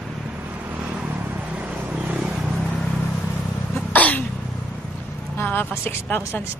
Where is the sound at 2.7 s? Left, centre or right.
Centre.